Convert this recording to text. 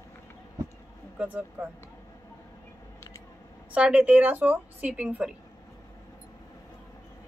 गजब का। 1350, shipping free.